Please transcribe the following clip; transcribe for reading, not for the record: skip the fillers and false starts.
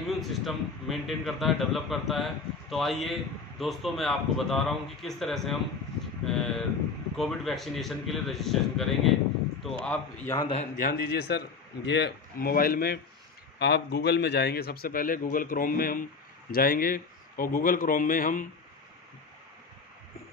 Immune system maintain करता है, develop करता है। तो आइए दोस्तों, मैं आपको बता रहा हूँ कि किस तरह से हम कोविड वैक्सीनेशन के लिए रजिस्ट्रेशन करेंगे। तो आप यहाँ ध्यान दीजिए सर, ये मोबाइल में आप गूगल में जाएंगे। सबसे पहले गूगल क्रोम में हम जाएंगे और गूगल क्रोम में हम